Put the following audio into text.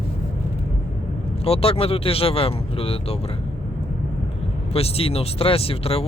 Отак ми тут і живемо, люди добрі. Постійно в стресі, в тривозі.